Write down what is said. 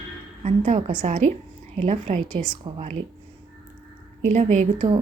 అంతా ఒకసారి ఇలా ఫ్రై చేసుకోవాలి. ఇలా వేగుతూ.